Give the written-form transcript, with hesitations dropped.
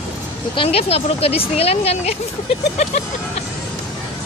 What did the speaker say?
Bukan Gev, nggak perlu ke Disneyland kan Gev?